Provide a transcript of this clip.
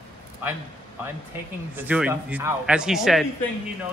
I'm taking this stuff out. As he said,